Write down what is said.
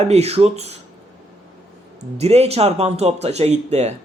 Bir şut. Direğe çarpan top taça gitti.